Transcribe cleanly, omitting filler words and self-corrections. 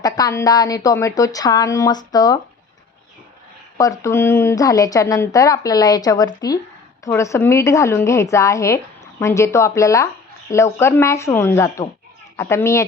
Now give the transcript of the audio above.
आता कांदा आणि टोमॅटो छान मस्त परतून झाल्याच्या नंतर आपल्याला याच्यावरती थोडंसं मीठ घालून घ्यायचं आहे, म्हणजे तो आपल्याला लवकर मॅश होऊन जातो. आता मी.